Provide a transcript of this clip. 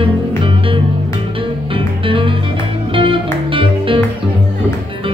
(no speech)